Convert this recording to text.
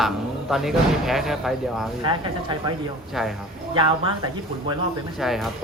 หลังตอนนี้ก็มีแพ้แค่ไฟต์เดียวครับพี่ แพ้แค่ชัดชัยไฟต์เดียว ใช่ครับ ยาวมากแต่ญี่ปุ่นมวยรอบเลยไหม ใช่ครับ